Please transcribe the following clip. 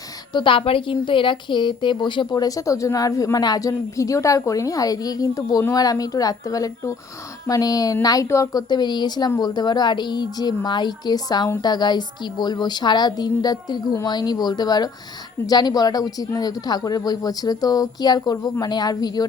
তো তারপরে কিন্তু এরা খেতে বসে পড়েছে, তোর জন্য আর মানে আজ ভিডিওটা আর করিনি। আর এদিকে কিন্তু বনু আর আমি একটু রাত্রেবেলা একটু মানে নাইট ওয়ার্ক করতে বেরিয়ে গেছিলাম বলতে পারো। আর এই যে মাইকের সাউন্ডটা গাইস, কি বলবো, সারা দিন রাত্রি ঘুমায়নি বলতে পারো। জানি বলাটা উচিত না যেহেতু ঠাকুরের বই পড়ছিল, তো কী আর করবো, মানে আর ভিডিও।